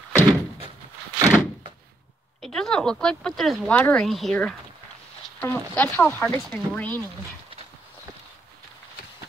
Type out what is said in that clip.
It doesn't look like, but there's water in here. That's how hard it's been raining.